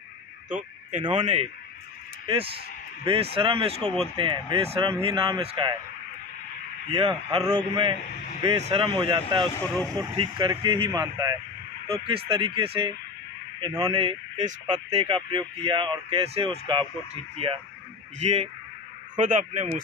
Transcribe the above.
तो इन्होंने इस बेशरम, इसको बोलते हैं, बेशरम ही नाम इसका है। यह हर रोग में बेशरम हो जाता है, उसको रोग को ठीक करके ही मानता है। तो किस तरीके से इन्होंने इस पत्ते का प्रयोग किया और कैसे उस घाव को ठीक किया, ये खुद अपने मुंह।